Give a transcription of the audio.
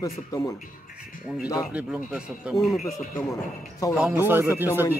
Pe săptămână. Un videoclip lung pe săptămână. Unul pe săptămână. Sau la 2 săptămâni.